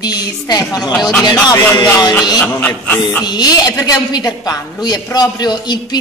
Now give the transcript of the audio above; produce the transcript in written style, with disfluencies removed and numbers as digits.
Di Stefano, volevo dire No, non è no, Polloni. vero, non è vero. Sì, è perché è un Peter Pan, lui è proprio il